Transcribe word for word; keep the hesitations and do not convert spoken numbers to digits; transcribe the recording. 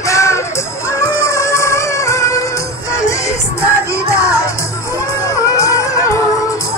Feliz Navidad.